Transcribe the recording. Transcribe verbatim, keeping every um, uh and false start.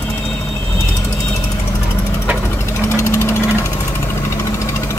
(no speech)